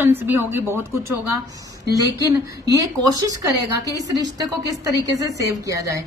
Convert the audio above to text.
भी होगी, बहुत कुछ होगा, लेकिन ये कोशिश करेगा कि इस रिश्ते को किस तरीके से सेव किया जाए।